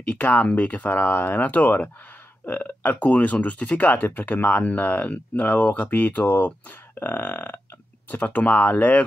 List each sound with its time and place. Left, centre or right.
0.1 s speech: left